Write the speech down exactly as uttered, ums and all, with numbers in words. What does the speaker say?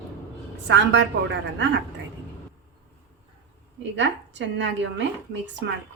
ಸಾಂಬಾರು ಪೌಡರನ್ನು ಹಾಕ್ತಾಯಿದ್ದೀನಿ. ಈಗ ಚೆನ್ನಾಗಿ ಒಮ್ಮೆ ಮಿಕ್ಸ್ ಮಾಡ್ಕೊ.